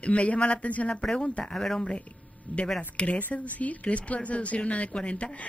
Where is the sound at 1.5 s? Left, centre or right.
Centre.